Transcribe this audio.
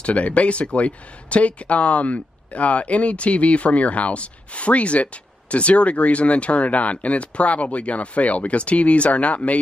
Today. Basically, take any TV from your house, freeze it to 0 degrees, and then turn it on, and it's probably going to fail because TVs are not made